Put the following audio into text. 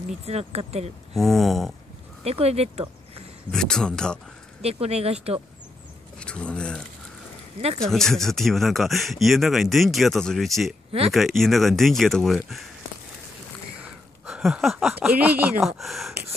3つ乗っかってる。うん。で、これベッド。ベッドなんだ。で、これが人。人だね。中見ちょっと今なんか、家の中に電気があったぞ、龍一。もう一回、家の中に電気があった、これ。 LED の。